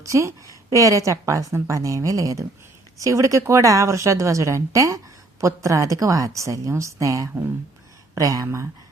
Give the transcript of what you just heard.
వేరే చెప్పాల్సిన పనేమీ లేదు. శివుడికి కూడా వృషధ్వజుడు అంటే పుత్రాధిక వాత్సల్యం, స్నేహం, ప్రేమ.